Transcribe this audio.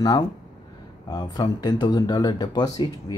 Now from $10,000 deposit, we